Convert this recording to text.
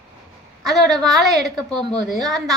அதோட வாலை எடுக்க போகும்போது அந்த